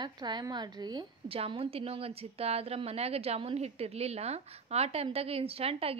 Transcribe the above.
Try ಮಾಡಿರಿ. ಜಾಮೂನ್ ತಿನ್ನೋಂಗೆ ಅನ್ಸಿತ್ತು, ಆದ್ರೆ ಮನ್ಯಾಗ ಜಾಮೂನ್ ಹಿಟ್ಟಿರಲಿಲ್ಲ. ಆ ಟೈಮ್ದಾಗ ಇನ್ಸ್ಟಂಟಾಗಿ.